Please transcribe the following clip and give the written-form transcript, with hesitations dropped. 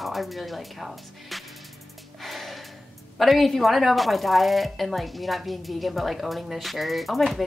I really like cows. But I mean, if you want to know about my diet and like me not being vegan but like owning this shirt, I'll make a video.